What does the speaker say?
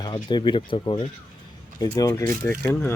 হাত দিয়ে বিরক্ত করে। এই যে অলরেডি দেখেন।